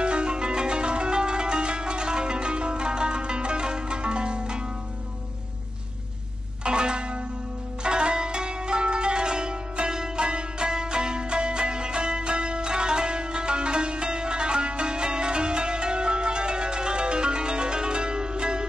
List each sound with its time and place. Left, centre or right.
0.0 s music: right
6.6 s zither: right